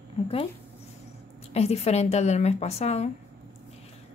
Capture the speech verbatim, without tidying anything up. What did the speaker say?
¿Ok? Es diferente al del mes pasado.